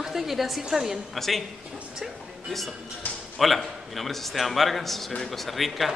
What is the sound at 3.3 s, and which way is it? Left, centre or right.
A man's voice, centre.